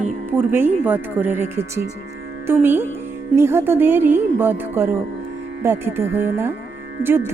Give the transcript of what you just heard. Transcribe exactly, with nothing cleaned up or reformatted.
পূর্বেই বধ করে রেখেছি। তুমি নিহতদেরই বধ করো, ব্যথিত হইও না। যুদ্ধ।